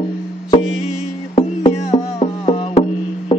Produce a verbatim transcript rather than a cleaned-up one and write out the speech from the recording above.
几分命运。